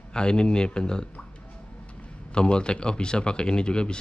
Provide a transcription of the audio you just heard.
Nah, ini nih tombol take off bisa pakai ini juga bisa.